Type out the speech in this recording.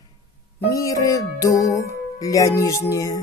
Ми, ре, до, ля нижняя.